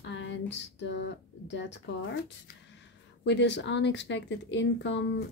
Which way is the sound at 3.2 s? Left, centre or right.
Left.